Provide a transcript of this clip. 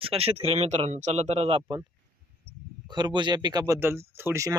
नमस्कार शेतकरी मित्रांनो, चला तर आज आपण खरबूज या पिकाबद्दल थोडीशी.